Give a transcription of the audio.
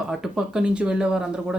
అటుపక్క నుంచి వెళ్ళే వారందరూ కూడా.